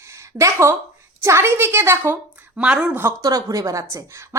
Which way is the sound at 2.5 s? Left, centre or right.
Centre.